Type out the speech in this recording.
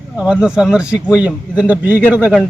വന്ന് സന്ദർശിക്കുകയും ഇതിന്റെ ഭീകരത കണ്ട്.